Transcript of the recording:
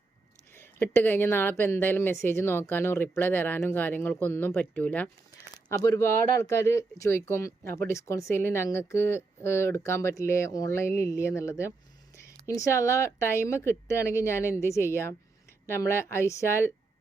ഇട്ട് കഴിഞ്ഞാൽ നാളെ ഇപ്പോൾ എന്തായാലും മെസ്സേജ് നോക്കാനോ റിപ്ലൈ തരാനും കാര്യങ്ങൾക്കൊന്നും പറ്റൂല. അപ്പോൾ ഒരുപാട് ആൾക്കാർ ചോദിക്കും, അപ്പോൾ ഡിസ്കൗണ്ട് സെയിലിൽ ഞങ്ങൾക്ക് എടുക്കാൻ പറ്റില്ലേ, ഓൺലൈനിൽ ഇല്ലേ എന്നുള്ളത്. ഇൻഷാല്ല ടൈം കിട്ടുകയാണെങ്കിൽ ഞാൻ എന്ത് ചെയ്യാം, നമ്മളെ ഐശാൽ.